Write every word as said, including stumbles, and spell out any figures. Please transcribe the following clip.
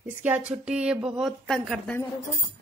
इसकी आज छुट्टी, ये बहुत तंग करता है मेरे को।